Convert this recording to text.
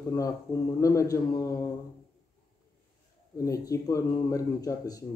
Până acum, noi mergem în echipă, nu merg niciodată singur.